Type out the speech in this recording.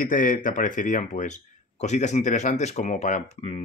Aquí te aparecerían pues cositas interesantes como para